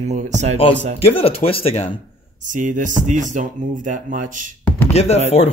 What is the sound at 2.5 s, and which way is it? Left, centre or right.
Speech, right.